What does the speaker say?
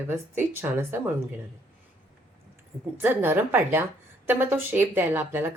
व्यवस्थित छान असं मळून घेणार आहे. जर नरम पडल्या तर मग तो शेप द्यायला आपल्याला.